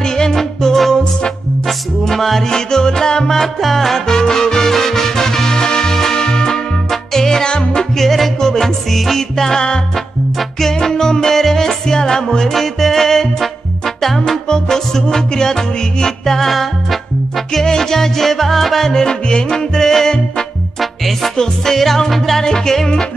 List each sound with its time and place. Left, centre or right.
0.0 s music: left
2.5 s music: left
4.1 s music: left
6.9 s music: centre
7.2 s music: left
8.0 s music: centre
10.6 s music: centre
17.6 s music: centre
20.8 s music: centre
21.4 s music: centre
22.4 s music: centre